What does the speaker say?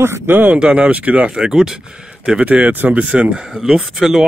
Ne? Und dann habe ich gedacht, ey gut, der wird ja jetzt so ein bisschen Luft verloren.